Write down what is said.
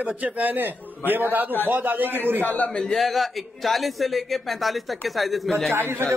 बच्चे पहने, ये बता दूं फौज आ जाएगी पूरी। इंशाल्लाह मिल जाएगा, 40 से लेके 45 तक के साइजेस मिल जाएंगे।